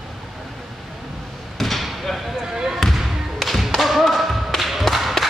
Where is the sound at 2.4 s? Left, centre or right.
Centre.